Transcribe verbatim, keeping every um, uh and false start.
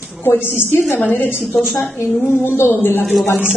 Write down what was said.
Coexistir de manera exitosa en un mundo donde la globalización.